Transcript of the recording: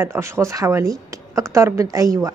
أشخاص حواليك أكتر من أي وقت.